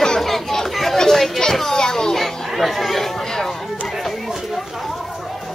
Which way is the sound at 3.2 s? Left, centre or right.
Centre.